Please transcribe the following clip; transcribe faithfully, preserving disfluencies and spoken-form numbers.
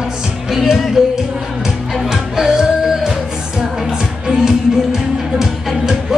Beating and my blood starts beating and the.